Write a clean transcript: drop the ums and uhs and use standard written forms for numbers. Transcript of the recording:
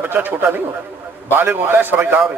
बच्चा छोटा नहीं होता, बालिग होता है, समझदार।